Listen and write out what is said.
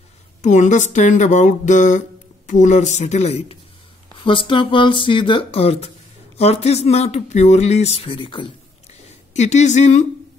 To understand about the polar satellite, first of all see the Earth. Earth is not purely spherical. It is in